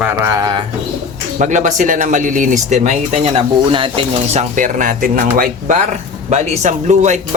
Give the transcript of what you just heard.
Para maglabas sila na malilinis din. Makikita niya, nabuo natin yung isang pair natin ng white bar. Bali, isang blue white bar.